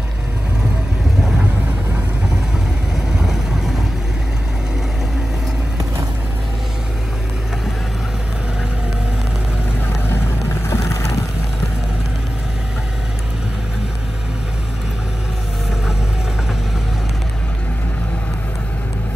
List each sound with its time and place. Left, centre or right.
3.2 s vehicle: centre
10.7 s boat: left